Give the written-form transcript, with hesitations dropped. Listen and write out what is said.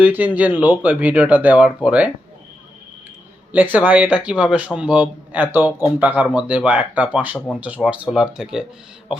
দুই তিনজন লোক ওই ভিডিওটা দেওয়ার পরে লেখছে, ভাই এটা কিভাবে সম্ভব এত কম টাকার মধ্যে বা একটা 550 ওয়াট সোলার থেকে।